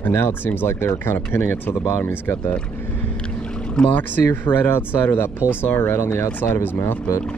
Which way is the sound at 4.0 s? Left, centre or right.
Left.